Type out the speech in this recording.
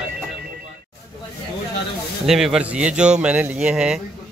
ले व्यूअर्स, ये जो मैंने लिए हैं।